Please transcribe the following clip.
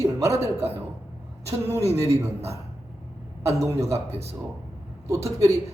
얼마나 될까요? 첫눈이 내리는 날 안동역 앞에서 또 특별히